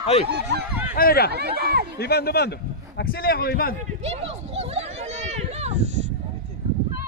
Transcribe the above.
Allez, allez les gars. Ivan demande. Accélère, Ivan.